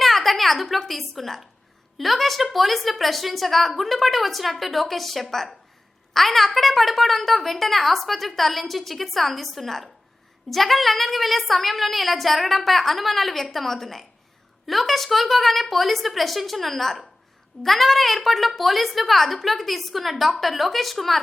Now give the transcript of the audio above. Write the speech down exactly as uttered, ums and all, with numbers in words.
అతన్ని అదుపులోకి తీసుకున్నారు. లోకేష్ ను పోలీసులు ప్రశ్నించగా గుండెపోటు వచ్చినట్లు లోకేష్ చెప్పారు. ఆయన అక్కడే పడిపోవడంతో వెంటనే ఆసుపత్రికి తరలించి చికిత్స అందిస్తున్నారు. జగన్ లండన్కి వెళ్లే సమయంలోనే ఇలా జరగడంపై అనుమానాలు వ్యక్తమవుతున్నాయి. లోకేష్ కోలుకోగానే పోలీసులు ప్రశ్నించనున్నారు. గన్నవరం ఎయిర్పోర్ట్లో పోలీసులుగా అదుపులోకి తీసుకున్న డాక్టర్ లోకేష్ కుమార్.